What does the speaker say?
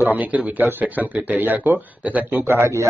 Economic vehicle selection criteria को। ऐसा क्यों कहा गया?